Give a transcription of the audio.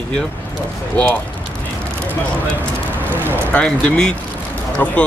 Here. Wow. And the meat, of course.